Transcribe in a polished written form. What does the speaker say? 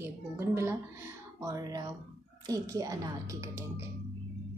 ये बोगनविला और एक ये अनार की कटिंग।